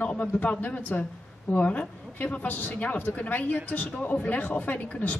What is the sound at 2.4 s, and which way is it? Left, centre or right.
A woman's voice, left.